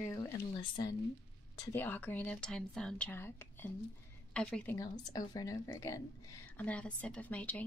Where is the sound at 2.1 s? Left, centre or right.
Centre.